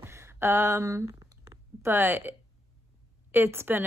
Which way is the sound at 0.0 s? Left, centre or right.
Right.